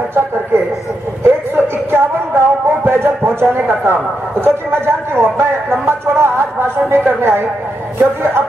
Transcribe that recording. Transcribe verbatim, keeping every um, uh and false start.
खर्चा करके एक सौ इक्यावन गांव को पेयजल पहुंचाने का काम। तो क्योंकि मैं जानती हूँ, अब मैं लंबा चौड़ा आज भाषण नहीं करने आई, क्योंकि अब।